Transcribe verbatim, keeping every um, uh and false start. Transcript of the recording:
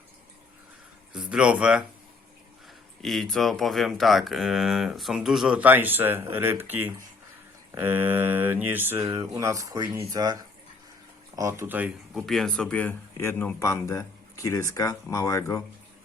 Zdrowe. I co powiem tak, yy, są dużo tańsze rybki yy, niż yy, u nas w Chojnicach. O, tutaj kupiłem sobie jedną pandę, kiryska małego.